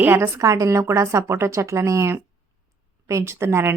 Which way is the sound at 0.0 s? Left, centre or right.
Right.